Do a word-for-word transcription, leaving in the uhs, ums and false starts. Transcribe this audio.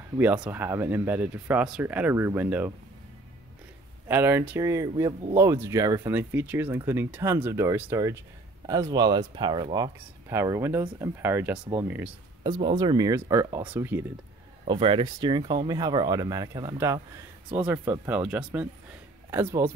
We also have an embedded defroster at our rear window. At our interior, we have loads of driver-friendly features, including tons of door storage, as well as power locks, power windows, and power adjustable mirrors, as well as our mirrors are also heated. Over at our steering column, we have our automatic headlamp dial, as well as our foot pedal adjustment, as well as